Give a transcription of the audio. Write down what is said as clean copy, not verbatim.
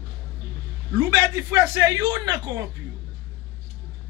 Loubè Difre se youn nan kowonpi yo.